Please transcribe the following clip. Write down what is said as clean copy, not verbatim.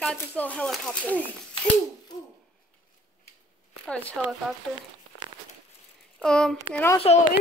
Got this little helicopter. Got this helicopter. And also in